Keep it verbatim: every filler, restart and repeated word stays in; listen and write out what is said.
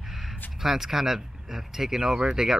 The plants kind of have taken over. They got